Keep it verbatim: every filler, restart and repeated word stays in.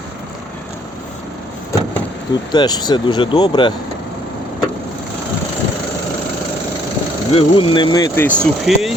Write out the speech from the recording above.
Тут теж все дуже добре. Двигун не митий, сухий.